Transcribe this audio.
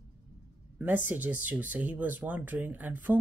messages to. So he was wondering, and phone